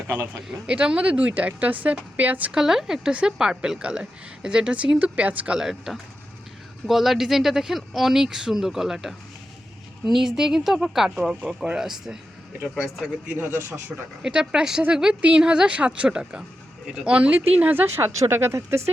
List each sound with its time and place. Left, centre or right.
0.1 s speech: right
0.7 s speech: right
2.5 s a woman's voice: centre
5.5 s a woman's voice: centre
11.6 s a woman's voice: centre
13.3 s speech: right
13.6 s a man's voice: right
14.2 s a woman's voice: centre; by 18.9 s right